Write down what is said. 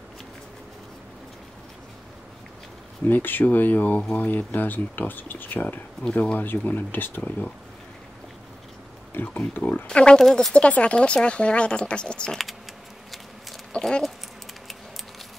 Make sure your wire doesn't touch each other, otherwise you're gonna destroy your controller. I'm going to use this sticker so I can make sure my wire doesn't touch each other. Good.